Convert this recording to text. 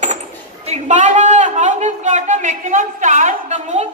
Iqbal House has got the maximum stars, the most.